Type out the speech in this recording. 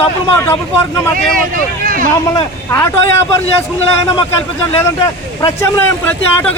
డబ్బులు మా డబ్బులు పోరుకున్నా మాకేమొద్దు. మమ్మల్ని ఆటో వ్యాపారం చేసుకునేలాగా మాకు కల్పించండి. లేదంటే ప్రత్యామ్నాయం ప్రతి ఆటో.